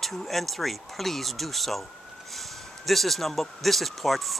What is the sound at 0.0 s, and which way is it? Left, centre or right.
Speech, centre.